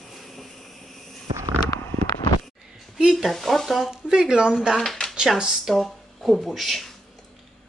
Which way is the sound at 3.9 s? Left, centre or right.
Centre.